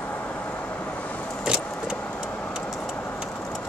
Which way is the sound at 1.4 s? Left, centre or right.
Centre.